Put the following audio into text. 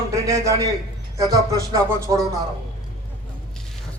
Drainage आणि याचा प्रश्न आपण सोडवणार आहोत.